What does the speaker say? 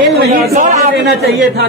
नहीं देना चाहिए था।